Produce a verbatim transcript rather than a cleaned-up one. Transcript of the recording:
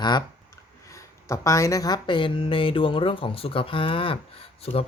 ครับ ต่อไปนะครับเป็นในดวงเรื่องของสุขภาพสุข